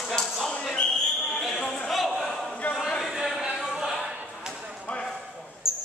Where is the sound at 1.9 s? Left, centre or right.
Centre.